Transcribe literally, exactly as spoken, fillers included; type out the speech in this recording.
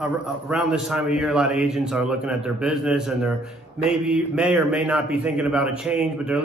Around this time of year, a lot of agents are looking at their business and they're maybe may or may not be thinking about a change, but they're